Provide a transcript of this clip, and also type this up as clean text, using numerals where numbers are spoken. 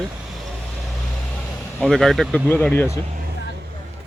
আমাদের গাড়িটা একটু দূরে দাঁড়িয়ে আছে।